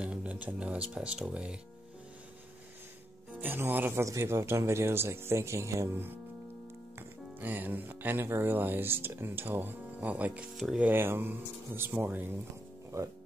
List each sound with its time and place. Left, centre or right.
0.0 s speech: right
3.3 s speech: right
4.0 s speech: right
7.0 s music: right
8.3 s speech: right
10.0 s speech: right
10.9 s speech: right
12.9 s speech: right